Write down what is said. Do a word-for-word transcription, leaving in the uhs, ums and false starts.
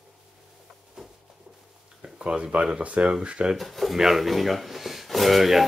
Quasi beide dasselbe bestellt, mehr oder weniger. Äh, ja,